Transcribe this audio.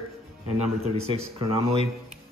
And number 36, Chronomaly.